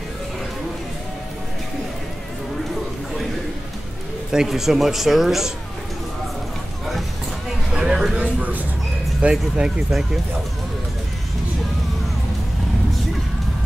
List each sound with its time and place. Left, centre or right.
4.3 s speech: centre
7.7 s a sound: centre
9.2 s speech: centre
9.8 s speech: centre